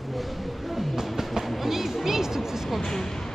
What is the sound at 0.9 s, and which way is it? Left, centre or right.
Music, centre.